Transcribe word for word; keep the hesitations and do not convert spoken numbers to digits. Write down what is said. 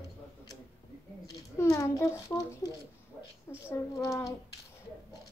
No, this forty is the right.